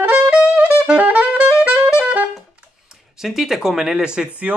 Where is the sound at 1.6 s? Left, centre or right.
Right.